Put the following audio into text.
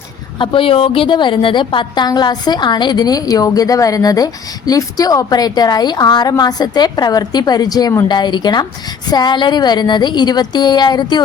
അപ്പോൾ യോഗ്യത വരുന്നത് 10-ാം ക്ലാസ് ആണ് ഇതിന് യോഗ്യത വരുന്നത്. ലിഫ്റ്റ് ഓപ്പറേറ്ററായി 6 മാസത്തെ പ്രവൃത്തി പരിചയമുണ്ടായിരിക്കണം. സാലറി വരുന്നത് 25,000.